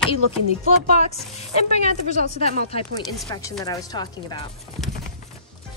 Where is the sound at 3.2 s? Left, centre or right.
Centre.